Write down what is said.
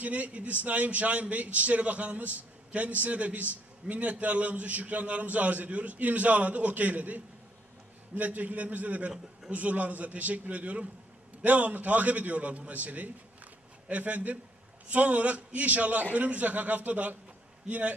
İdris Naim Şahin Bey, İçişleri Bakanımız, kendisine de biz minnettarlığımızı, şükranlarımızı arz ediyoruz. İmzaladı, okeyledi. Milletvekillerimize de ben huzurlarınıza teşekkür ediyorum. Devamlı takip ediyorlar bu meseleyi. Efendim, son olarak inşallah önümüzdeki hafta da yine.